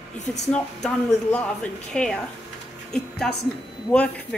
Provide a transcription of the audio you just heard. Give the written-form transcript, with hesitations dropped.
If it's not done with love and care, it doesn't work.